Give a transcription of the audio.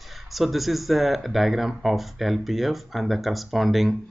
So this is the diagram of LPF and the corresponding